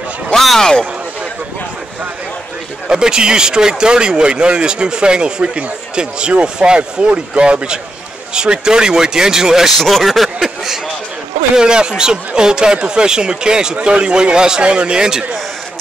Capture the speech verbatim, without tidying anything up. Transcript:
Wow! I bet you use straight thirty weight, none of this newfangled freaking zero five forty garbage. Straight thirty weight, the engine lasts longer. I've been hearing that from some old-time professional mechanics that thirty weight lasts longer than the engine.